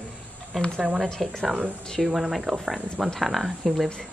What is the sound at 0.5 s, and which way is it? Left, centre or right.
Speech, centre.